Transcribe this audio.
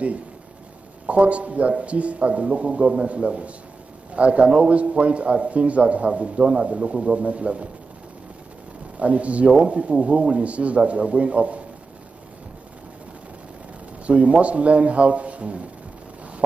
Cut their teeth at the local government levels. I can always point at things that have been done at the local government level. And it is your own people who will insist that you are going up. So you must learn how to.